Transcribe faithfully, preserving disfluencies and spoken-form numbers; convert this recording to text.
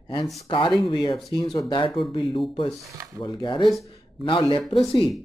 And scarring we have seen, so that would be lupus vulgaris. Now leprosy.